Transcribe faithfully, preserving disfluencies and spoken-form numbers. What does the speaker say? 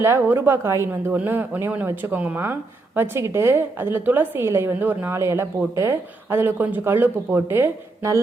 இல்லை ஒரு ரூபா காயின் வந்து ஒன்று ஒன்றே ஒன்று வச்சுக்கோங்கம்மா. வச்சுக்கிட்டு அதில் துளசி இலை வந்து ஒரு நாலு இலை போட்டு அதில் கொஞ்சம் கல்லுப்பு போட்டு நல்லா.